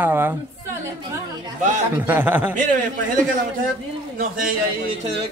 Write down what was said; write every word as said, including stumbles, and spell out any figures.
Va. Va. Mire, parece que la muchacha, no sé, ahí hecho de ver.